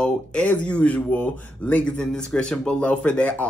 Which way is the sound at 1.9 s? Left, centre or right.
Centre.